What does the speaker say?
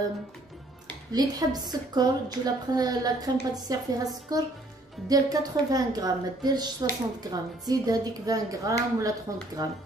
اللي تحب السكر تجي la crème pâtissière فيها السكر دير 80 غرام، ما ديرش 60 غرام، تزيد هذيك 20 غرام ولا 30 غرام.